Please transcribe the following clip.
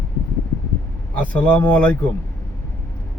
আসসালামু আলাইকুম।